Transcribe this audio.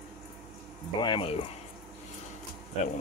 Blammo. That one.